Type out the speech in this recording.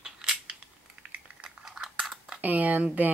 And then